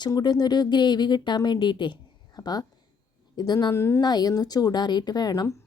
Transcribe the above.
കൂടി ഒന്നൊരു ഗ്രേവി കിട്ടാൻ വേണ്ടിയിട്ടേ. അപ്പോൾ ഇത് നന്നായി ഒന്ന് ചൂടാറിയിട്ട് വേണം.